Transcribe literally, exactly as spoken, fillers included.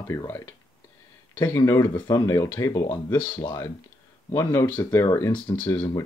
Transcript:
Copyright. Taking note of the thumbnail table on this slide, one notes that there are instances in which